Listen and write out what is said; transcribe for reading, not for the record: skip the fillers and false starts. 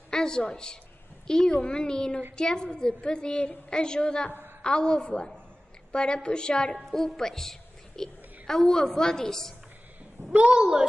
anzóis. E o menino teve de pedir ajuda ao avô para puxar o peixe. E o avô disse: Bolas!